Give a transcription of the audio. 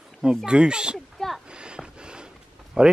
Oh, goose. Like a duck. I